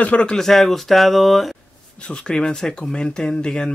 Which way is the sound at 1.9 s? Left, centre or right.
Centre.